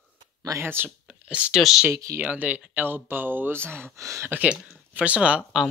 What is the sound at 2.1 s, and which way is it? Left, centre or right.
Speech, right.